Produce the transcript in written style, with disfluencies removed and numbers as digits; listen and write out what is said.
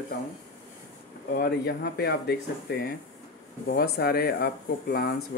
और यहाँ पे आप देख सकते हैं बहुत सारे आपको प्लांट्स।